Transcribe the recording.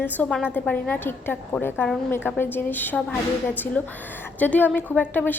রিলসও বানাতে পারি না ঠিকঠাক করে, কারণ মেকআপের জিনিস সব হারিয়ে গেছিলো। যদিও আমি খুব একটা বেশি।